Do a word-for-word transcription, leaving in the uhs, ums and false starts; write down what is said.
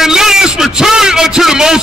And let us return unto the Most.